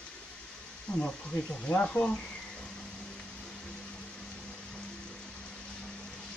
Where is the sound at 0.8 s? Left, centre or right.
Left.